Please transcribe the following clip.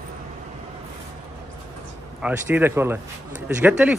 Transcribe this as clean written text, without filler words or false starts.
عاشت إيدك والله. ايش قد؟